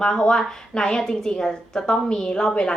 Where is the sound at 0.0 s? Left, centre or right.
Centre.